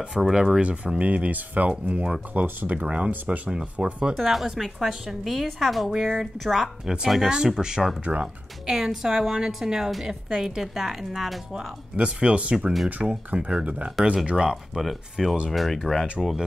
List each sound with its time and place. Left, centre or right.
0.2 s a woman's voice: centre
0.6 s speech: right
2.3 s speech: right; by 4.1 s centre
4.1 s a woman's voice: centre
7.2 s speech: centre
8.0 s speech: right
8.6 s a woman's voice: centre
11.5 s speech: centre
14.5 s a woman's voice: centre